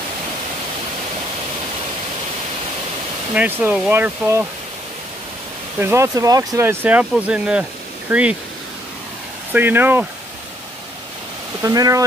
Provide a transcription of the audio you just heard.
Nice little waterfall. There's lots of oxidized samples in the creek, so you know that the mineral.